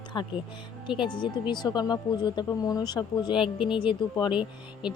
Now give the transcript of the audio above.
থাকে, ঠিক আছে। যেহেতু বিশ্বকর্মা পুজো, তারপর মনসা পুজো একদিনেই যেহেতু পড়ে।